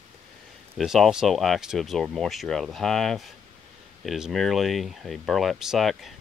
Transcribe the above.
This also acts to absorb moisture out of the hive. It is merely a burlap sack.